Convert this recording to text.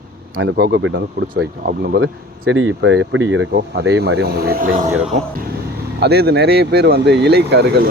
அந்த கோகோபீட் வந்து பிடிச்சி வைக்கும். அப்படின்னும்போது செடி இப்போ எப்படி இருக்கோ அதே மாதிரி உங்கள் வீட்லேயும் இருக்கும். அதே இது நிறைய பேர் வந்து இலை கருகள்.